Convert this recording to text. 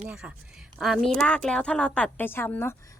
เนี่ยค่ะ มีรากแล้วถ้าเราตัดไปชำเนาะ